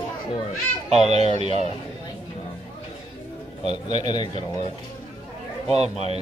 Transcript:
Or Oh, they already are. But it ain't gonna work. Well, it might.